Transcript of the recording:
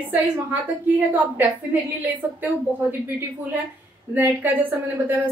Size वहां तक की है तो आप डेफिनेटली ले सकते हो, बहुत ही ब्यूटीफुल है। नेट का जैसा मैंने बताया।